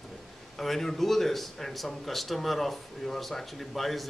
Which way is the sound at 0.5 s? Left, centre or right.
Centre.